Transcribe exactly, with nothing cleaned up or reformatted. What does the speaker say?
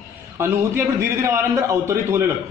अनुभूतियां फिर धीरे धीरे हमारे अंदर अवतरित होने लगती।